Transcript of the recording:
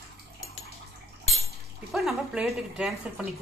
இப்போ நம்ம பிளேட்டுக்கு ட்ரான்ஸ்ஃபர் பண்ணிக்கலாம்.